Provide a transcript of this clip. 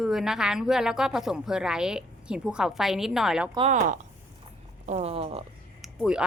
นนะคะเพื่อนแล้วก็ผสมเพอร์ไลท์หินภูเขาไฟนิดหน่อยแล้วก็ ปุ๋ย